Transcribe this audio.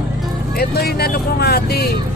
Ito yung ano ko nga ate.